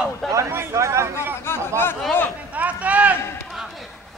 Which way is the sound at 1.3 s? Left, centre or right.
Left.